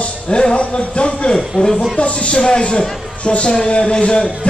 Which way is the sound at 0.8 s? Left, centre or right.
Left.